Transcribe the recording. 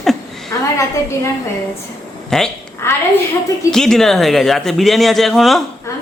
আমার রাতের ডিনার হয়ে গেছে। হ্যাঁ, আর আমি রাতে কি ডিনার হয়ে গেছে? রাতে বিরিয়ানি আছে এখনো?